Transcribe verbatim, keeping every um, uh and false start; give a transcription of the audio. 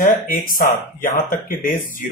एक सात यहां तक के डेज जीरो।